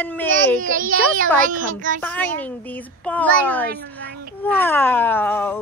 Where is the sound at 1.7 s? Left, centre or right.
Right.